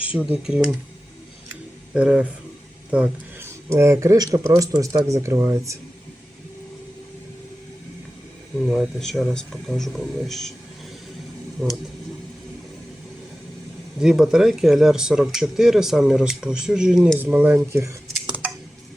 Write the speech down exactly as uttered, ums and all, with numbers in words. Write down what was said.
Всюди, крім Р Ф. Так. Е, Кришка просто ось так закривається. Давайте ще раз покажу поближче. От. Дві батарейки L R сорок чотири, самі розповсюджені з маленьких.